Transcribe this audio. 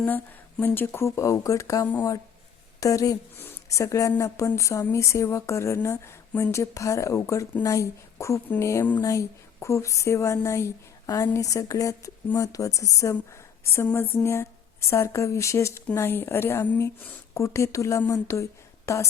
म्हणजे खूप अवघड काम वाटतं रे सगळ्यांना. पण स्वामी सेवा करणं म्हणजे फार अवघड नाही. खूप नियम नाही, खूप सेवा नाही आणि सगळ्यात महत्त्वाचं समजण्यासारखं विशेष नाही. अरे आम्ही कुठे तुला म्हणतोय तास.